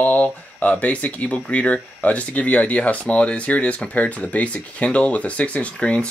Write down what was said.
Basic ebook reader. Just to give you an idea how small it is, here it is compared to the basic Kindle with a 6-inch screen.